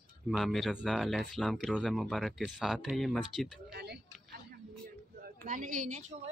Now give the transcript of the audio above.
इमाम रज़ा अलैहिस्सलाम के रोज़ा मुबारक के साथ है ये मस्जिद।